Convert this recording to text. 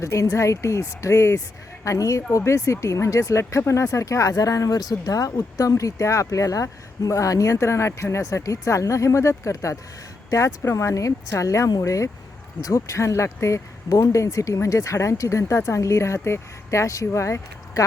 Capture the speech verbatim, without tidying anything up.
Anxiety, stress आणि obesity म्हणजेच लठ्ठपणासारख्या आजारांवर सुद्धा उत्तमरित्या आपल्याला नियंत्रणात ठेवण्यासाठी चालणं हे मदत करतात. त्याचप्रमाणे चालल्यामुळे झोप छान लागते, बोन डेन्सिटी म्हणजेच हाडांची घनता चांगली राहते. त्याशिवाय का.